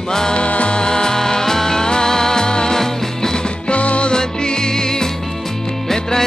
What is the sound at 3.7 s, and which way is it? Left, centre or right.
Music, left.